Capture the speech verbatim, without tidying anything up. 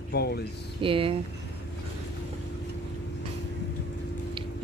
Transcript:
Bowl is. Yeah.